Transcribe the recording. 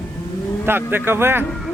Так, ДКВ.